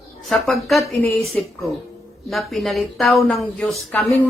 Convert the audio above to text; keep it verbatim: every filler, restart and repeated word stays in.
Sapagkat iniisip ko na pinalitaw ng Diyos kaming.